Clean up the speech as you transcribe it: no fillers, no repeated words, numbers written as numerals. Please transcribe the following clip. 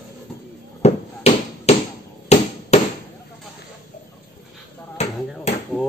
Oh.